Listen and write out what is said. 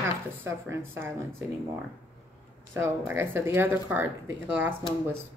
Have to suffer in silence anymore. So, like I said, the other card, the last one was